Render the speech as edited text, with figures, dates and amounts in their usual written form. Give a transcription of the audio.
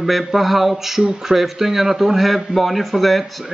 Remember how to crafting, and I don't have money for that.